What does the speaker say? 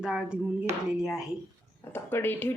डाळ धुवून घेतलेली आहे. आता कढई ठेवली.